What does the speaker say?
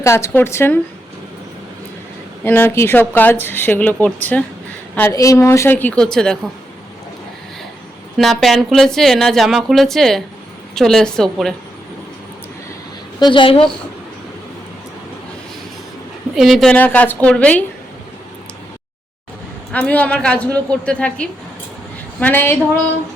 কাজ করছেন, এনার কী সব কাজ সেগুলো করছে। আর এই মহাশয় কি করছে দেখো, না প্যান্ট খুলেছে না জামা খুলেছে, চলে এসছে ওপরে। তো যাই হোক, ইনি তো এনার কাজ করবেই, আমিও আমার কাজগুলো করতে থাকি। মানে এই ধরো।